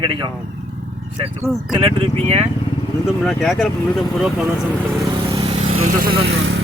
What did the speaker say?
கிடைக்கும். சரி சரி. என்ன ரேட்டு விற்பீங்க? 350 நான் கேட்குறேன், 350 ரூபா போன வருஷம் 350 ரூபா. இந்த வருஷம்.